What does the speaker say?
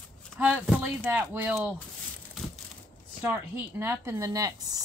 Hopefully that will start heating up in the next